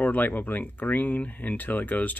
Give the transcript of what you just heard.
Forward light will blink green until it goes